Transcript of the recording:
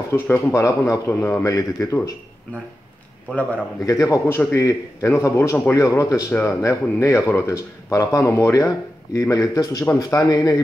Αυτούς που έχουν παράπονα από τον μελετητή τους. Ναι, πολλά παράπονα. Γιατί έχω ακούσει ότι ενώ θα μπορούσαν πολλοί αγρότες να έχουν, νέοι αγρότες, παραπάνω μόρια, οι μελετητές τους είπαν φτάνει, είναι.